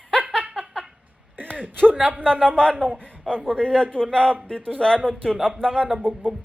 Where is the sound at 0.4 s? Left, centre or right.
Right.